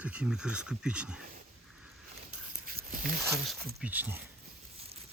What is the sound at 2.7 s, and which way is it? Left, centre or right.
Zipper, right.